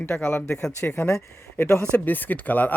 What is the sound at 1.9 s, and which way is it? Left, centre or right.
Speech, left.